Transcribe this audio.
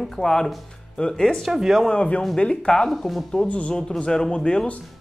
Claro. Este avião é um avião delicado, como todos os outros aeromodelos.